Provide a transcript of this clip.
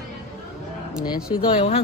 নে, সুদয় ওহান।